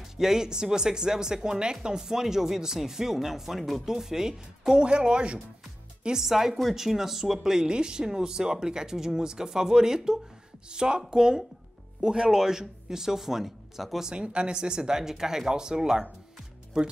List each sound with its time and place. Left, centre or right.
0.2 s speech: centre
6.0 s speech: centre
14.1 s speech: right